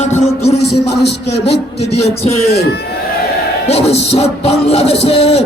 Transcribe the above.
18 কোটি মানুষকে মুক্তি দিয়েছে। ভবিষ্যৎ বাংলাদেশে।